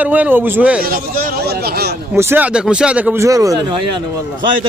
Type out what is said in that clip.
وين أبو زهير؟ مساعدك أبو زهير وين؟ هيانو والله.